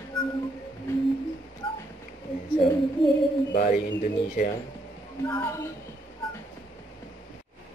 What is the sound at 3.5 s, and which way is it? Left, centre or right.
Speech, left.